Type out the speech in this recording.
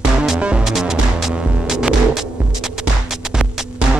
(no speech)